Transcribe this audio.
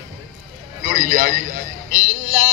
Lórí ilẹ̀ ayé. إلا.